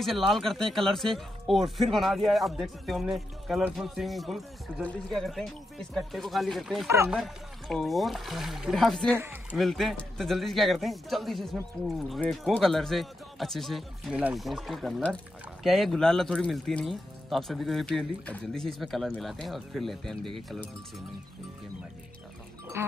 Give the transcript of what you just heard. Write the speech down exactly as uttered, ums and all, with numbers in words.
इसे लाल करते हैं कलर से और फिर बना दिया है। आप देख सकते हो हमने colourful swimming pool. तो जल्दी से क्या करते हैं, इस कट्टे को खाली करते हैं इसके अंदर और फिर आपसे मिलते हैं। तो जल्दी से क्या करते हैं, जल्दी से इसमें पूरे को कलर से अच्छे से मिला देते हैं। इसके कलर क्या ये गुलाल थोड़ी मिलती नहीं है। तो आप सभी को हैप्पी होली। और जल्दी से इसमें कलर मिलाते हैं और फिर लेते हैं हम देखिए colourful swimming pool के मजे।